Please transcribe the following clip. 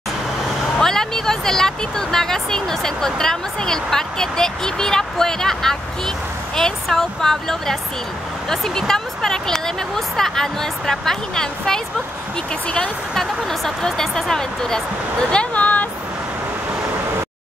Hola amigos de Latitud Magazine, nos encontramos en el parque de Ibirapuera, aquí en Sao Paulo, Brasil. Los invitamos para que le den me gusta a nuestra página en Facebook y que sigan disfrutando con nosotros de estas aventuras. ¡Nos vemos!